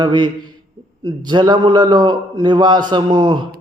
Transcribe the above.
జలములలో నివాసము.